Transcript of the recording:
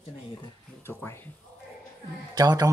Cái này người ta cho quay. Cho trong.